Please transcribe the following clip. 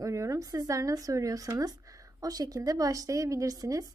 Örüyorum. Sizler nasıl örüyorsanız o şekilde başlayabilirsiniz.